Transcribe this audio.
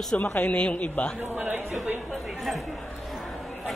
Sumakay na yung iba.